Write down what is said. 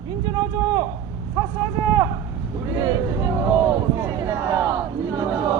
민주노조 사수하자! 우리의 투쟁으로 지킨다. 민주노조.